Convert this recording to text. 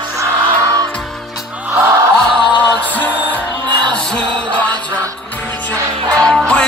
Adın yazılacak yüce.